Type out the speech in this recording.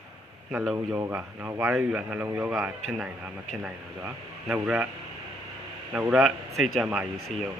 နှလုံးရောဂါနော်ဝါတဲ့လူကနှလုံးရောဂါဖြစ်နိုင်လားမဖြစ်နိုင်လားဆိုတာနဝရစိတ်ကျန်းမာရေးဆေးရုံ။